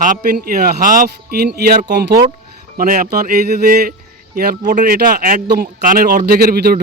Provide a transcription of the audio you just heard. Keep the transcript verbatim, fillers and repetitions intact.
Half in half in ear comfort, মানে আপনার এই যে যে এয়ারপডের এটা একদম কানের অর্ধেকের ভিতরে।